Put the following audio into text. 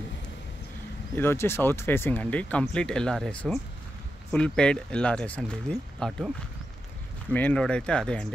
ఇది వచ్చి south facing అండి. Complete LRS, full paid LRS అండి. ఇది plot main road అయితే అదే అండి.